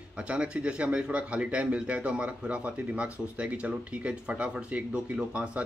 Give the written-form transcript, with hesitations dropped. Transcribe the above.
अचानक से जैसे हमें थोड़ा खाली टाइम मिलता है तो हमारा खुराफाती दिमाग सोचता है कि चलो ठीक है फटाफट से 1-2 किलो 5-7।